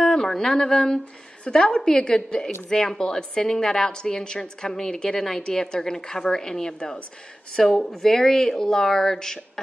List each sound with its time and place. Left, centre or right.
0.0 s a woman's voice: centre